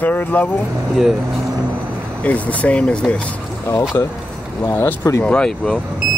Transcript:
Third level is the same as this. Oh, okay. Wow, that's pretty bright, bro.